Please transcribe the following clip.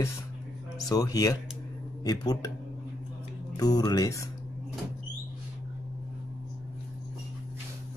So here we put two relays.